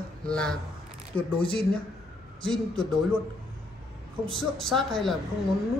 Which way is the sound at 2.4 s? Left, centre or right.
Centre.